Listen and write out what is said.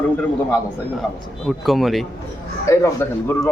উটের মতো ভাজ আছে, একদম ভাজ আছে। উটকমরি। এই রক দেখেন গরুর।